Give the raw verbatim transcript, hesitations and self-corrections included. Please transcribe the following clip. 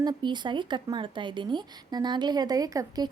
ಪೀಸಾಗಿ cut ಮಾಡ್ತಾ ಇದ್ದೀನಿ. ನಾನು ಆಗಲೇ ಹೇಳಿದಾಗೆ ಕಪ್ ಕೇಕ್.